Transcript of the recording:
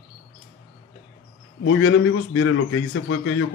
Muy bien, amigos, miren, lo que hice fue que yo